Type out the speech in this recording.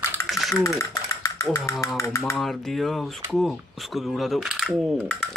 वाह, मार दिया उसको, उसको भी उड़ा दो। ओ।